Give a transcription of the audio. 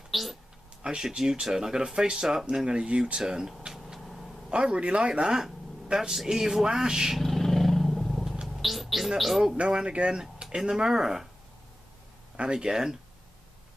I should U-turn. I'm going to face up and then I'm going to U-turn. I really like that. That's evil Ash. In the, oh, no, and again, in the mirror. And again.